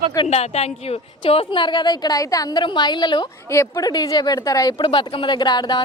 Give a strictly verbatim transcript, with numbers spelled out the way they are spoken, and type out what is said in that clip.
తప్పకుండా, thank you. చూస్తున్నారు కదా, ఇక్కడ అయితే అందరూ మహిళలు ఎప్పుడు డీజే పెడతారా, ఎప్పుడు బతుకమ్మ దగ్గర ఆడదాం.